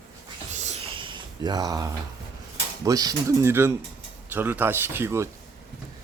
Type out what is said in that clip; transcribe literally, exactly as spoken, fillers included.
야, 뭐 힘든 일은 저를 다 시키고.